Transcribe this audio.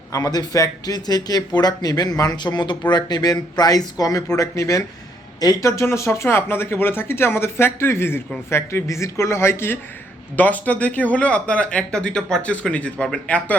আমাদের ফ্যাক্টরি থেকে প্রোডাক্ট নেবেন, মানসম্মত প্রোডাক্ট নেবেন, প্রাইস কমে প্রোডাক্ট নেবেন। এইটার জন্য সবসময় আপনাদেরকে বলে থাকি যে আমাদের ফ্যাক্টরি ভিজিট করুন। ফ্যাক্টরি ভিজিট করলে হয় কি, 10টা দেখে হলেও আপনারা একটা দুইটা পারচেস করে নিয়ে যেতে পারবেন। এত।